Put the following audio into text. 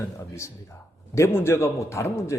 믿습니다. 내 문제가 뭐 다른 문제.